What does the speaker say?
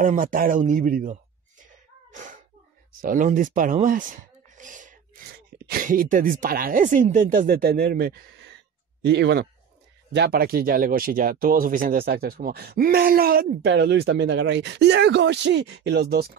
Matar a un híbrido. Solo un disparo más. Y te dispararé si intentas detenerme. Y bueno, ya para aquí ya Legoshi ya tuvo suficientes actos, como ¡Melon! Pero Luis también agarró ahí ¡Legoshi! Y los dos.